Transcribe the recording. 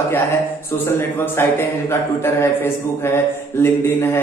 क्या है, social network साइटें हैं, जिनका ट्विटर है, फेसबुक है, लिंक्डइन है।